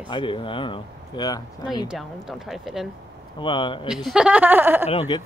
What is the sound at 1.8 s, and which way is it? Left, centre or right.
Speech, centre.